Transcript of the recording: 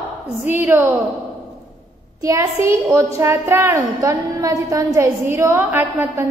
0. 83 ઓછા 93, 3માંથી 3 જાય 0, 8માં 3.